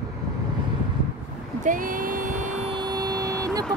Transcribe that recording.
Jai nu.